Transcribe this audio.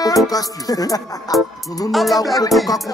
Poko ka suiv. Nou la, ou poko ka.